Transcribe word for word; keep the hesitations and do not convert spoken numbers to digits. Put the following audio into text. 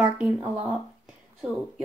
Barking a lot. So.